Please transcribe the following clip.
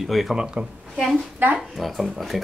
Okay, come up, come. Can? Done? Come, okay.